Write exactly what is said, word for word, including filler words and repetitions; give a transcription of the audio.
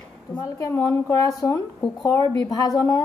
তোমালোকে মন কৰাচোন, কোষৰ বিভাজনৰ।